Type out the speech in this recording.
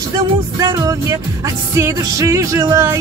Каждому здоровья от всей души желаю.